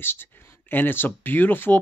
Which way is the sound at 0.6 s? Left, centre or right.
Left.